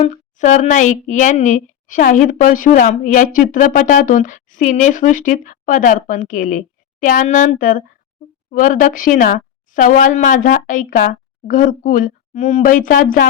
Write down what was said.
सरनाईक यांनी शाहीर परशुराम या चित्रपटातून सिनेसृष्टीत पदार्पण केले. त्यानंतर वरदक्षिणा, सवाल माझा ऐका, घरकुल, मुंबईचा.